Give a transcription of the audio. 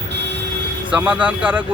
समाधानकारक.